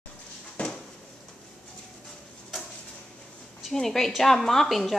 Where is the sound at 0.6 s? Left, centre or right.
Left.